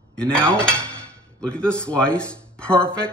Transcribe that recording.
And now, look at the slice. Perfect.